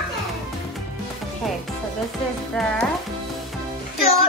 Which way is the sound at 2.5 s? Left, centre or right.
Centre.